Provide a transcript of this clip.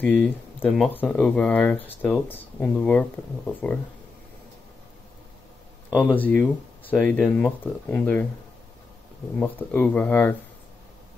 De machten over haar gesteld, onderworpen voor. Alle ziel, zij den machten over haar.